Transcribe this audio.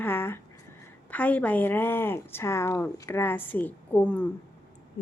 คะ ไพ่ใบแรกชาวราศีกุมภ์